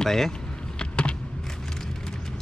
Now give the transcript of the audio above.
Te.